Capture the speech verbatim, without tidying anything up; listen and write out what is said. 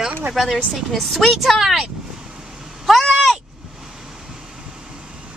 My brother is taking his sweet time. Hurry!